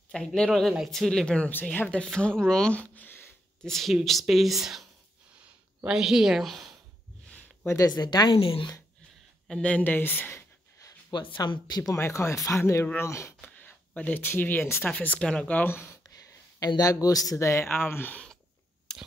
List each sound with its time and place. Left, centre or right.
0.1 s speech: centre
1.5 s speech: left
3.6 s speech: centre
5.9 s speech: centre
7.6 s speech: left
7.9 s a woman's voice: left
9.6 s speech: centre
11.1 s speech: left
11.9 s speech: left
13.4 s a sound: centre
14.3 s speech: left
15.7 s speech: left
16.1 s speech: left
18.9 s a sound: centre